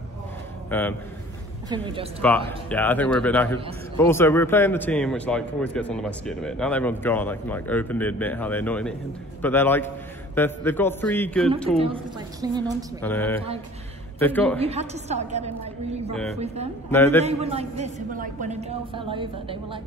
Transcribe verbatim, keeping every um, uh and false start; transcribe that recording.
Um, I think we just. But yeah, I think we're a bit knackered. But also, we were playing the team, which like always gets under my skin a bit. Now that everyone's gone, I can like openly admit how they annoy me. But they're like, they're, they've got three good tall. One of the girls was like clinging on to me. I know. I was like, They've got- you, you had to start getting like really rough Yeah. with them. and No, they've- they were like this, and were like when a girl fell over, they were like.